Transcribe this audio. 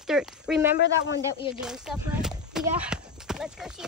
Remember that one that we were doing stuff with? Yeah. Let's go see.